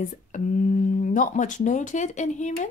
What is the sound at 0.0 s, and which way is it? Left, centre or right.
Speech, left.